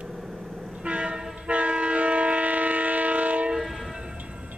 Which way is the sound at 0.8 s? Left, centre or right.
Right.